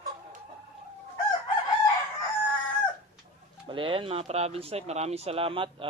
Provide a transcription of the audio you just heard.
Bale, ayan mga province life, maraming salamat.